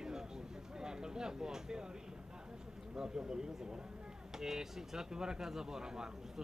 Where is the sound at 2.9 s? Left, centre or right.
Centre.